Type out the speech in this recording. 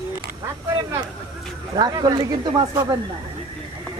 রাগ করলে কিন্তু মাছ পাবেন না।